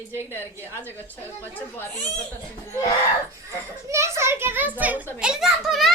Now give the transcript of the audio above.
Diyecekler ki acaba kaçı bu abimi Neyse arkadaşlar. Elden.